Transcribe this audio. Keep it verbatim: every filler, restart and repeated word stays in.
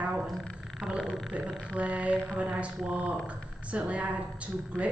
Out and have a little bit of a play, have a nice walk. Certainly I had two great.